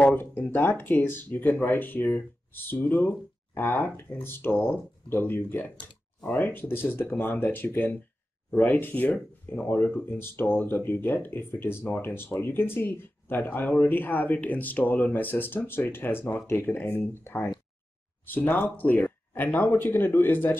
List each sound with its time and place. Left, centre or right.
0.0 s speech: left